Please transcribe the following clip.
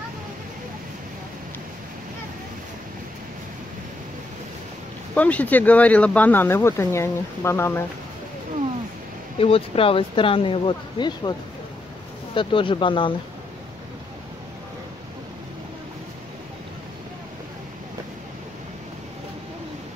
Помнишь, я тебе говорила бананы? Вот они, бананы. И вот с правой стороны, вот, видишь, вот. Это тоже бананы.